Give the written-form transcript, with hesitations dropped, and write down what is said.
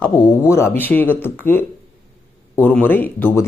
அப்போ ஒவ்வொரு அபிஷேகத்துக்கு ஒரு முறை தூப.